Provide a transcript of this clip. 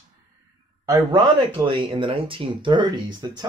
Ironically, in the 1930s, the